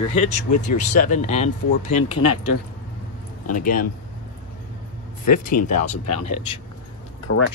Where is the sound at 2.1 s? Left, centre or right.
Left.